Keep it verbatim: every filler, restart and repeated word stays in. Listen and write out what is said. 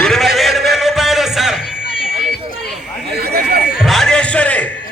ఇరవై ఏడు వేల రూపాయలు సార్. రాజేశ్వరి.